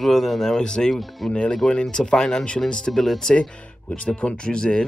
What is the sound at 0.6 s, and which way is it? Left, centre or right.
Speech, centre.